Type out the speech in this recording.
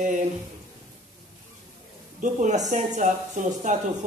Dopo un'assenza sono stato